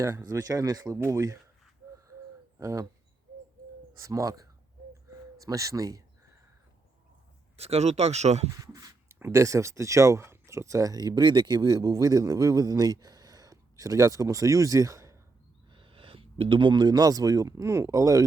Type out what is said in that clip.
Звичайний сливовий смак. Смачний. Скажу так, що десь я встрічав, що це гібрид, який був виведений в Радянському Союзі під умовною назвою. Ну, але